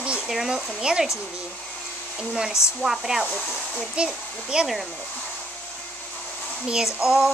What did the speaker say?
The remote from the other TV, and you want to swap it out with the other remote. Because all